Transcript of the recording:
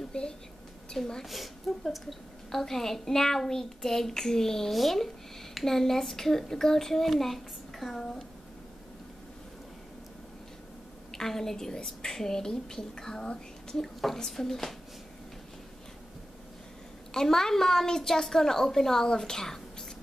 Too big? Too much? Nope, that's good. Okay, now we did green. Now let's go to the next color. I'm going to do this pretty pink color. Can you open this for me? And my mom is just going to open all of the caps.